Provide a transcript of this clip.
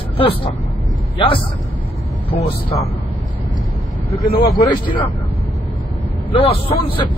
Постам. Јас постам. Вике, на ова горештина, на ова сонце.